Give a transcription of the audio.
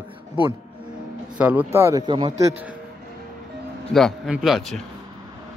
Bun. Salutare, cam atât. Da, îmi place.